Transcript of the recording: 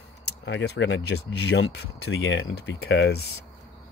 I guess we're going to just jump to the end because